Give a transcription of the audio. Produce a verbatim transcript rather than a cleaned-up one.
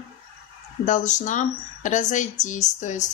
должна разойтись, то есть.